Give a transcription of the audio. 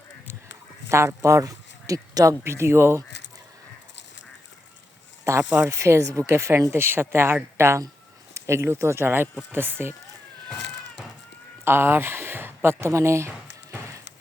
তারপর TikTok video, তারপর ফেসবুকে ফ্রেন্ডদের সাথে আড্ডা, এগুলো তো জড়াই পড়তেছে। আর বর্তমানে।